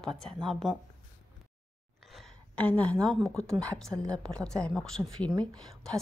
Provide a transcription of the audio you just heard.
Pâte تاعنا. Bon، أنا هنا ما كنت محبسه ال portable تاعي، ما كنتش نفيلمي.